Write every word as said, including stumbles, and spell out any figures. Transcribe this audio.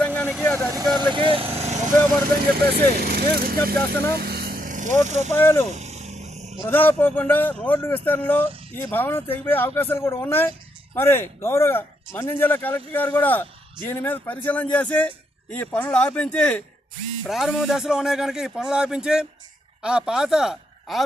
రంగానికి అటు అధికారులకి ఉపయోగపడుతుందని చెప్పేసి మేము విజ్ఞప్తి చేస్తున్నాం. కోటి రూపాయలు వృధా పోకుండా రోడ్డు విస్తరణలో ఈ భవనం తెగిపోయే అవకాశాలు కూడా ఉన్నాయి. మరి గౌరవ మన్యం జిల్లా కలెక్టర్ గారు కూడా దీని మీద పరిశీలన చేసి ఈ పనులు ఆపించి, ప్రారంభ దశలో ఉన్నాయి కనుక ఈ పనులు ఆపించి ఆ పాత.